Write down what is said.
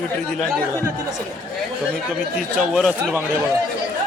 Tree दिला आणि तिकडं कमीत कमी 30च्या वर असतील बांगड्या बघा.